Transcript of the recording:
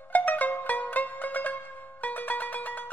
(no speech)